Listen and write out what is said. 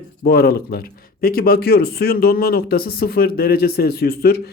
Bu aralıklar. Peki bakıyoruz. Suyun donma noktası 0 derece Celsius'tur.